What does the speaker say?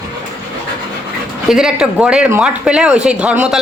এদের একটা গড়ের মাঠ পেলে ওই সেই ধর্মতলা।